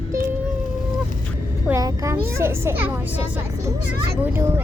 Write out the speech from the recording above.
Welcome sek sek mo sek sek sek sek bodoh.